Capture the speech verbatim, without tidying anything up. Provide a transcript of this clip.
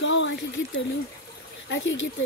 Go, I can get the loot. I can get the.